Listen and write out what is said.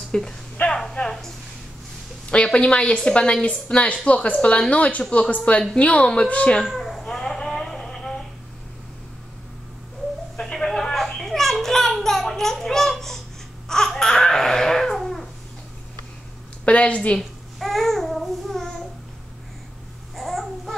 Спит. Да. Я понимаю, если бы она не, знаешь, плохо спала ночью, плохо спала днем вообще. Спасибо, что вы вообще не. Подожди.